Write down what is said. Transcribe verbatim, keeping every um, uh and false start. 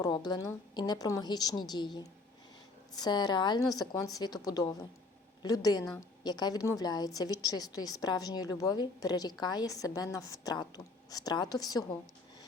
Пороблено і не про магічні дії. Це реально закон світобудови. Людина, яка відмовляється від чистої справжньої любові, прирікає себе на втрату, втрату всього.